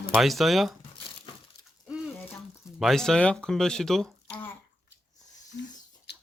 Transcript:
맛있어요? 내장. 맛있어요? 큰별 씨도? 네.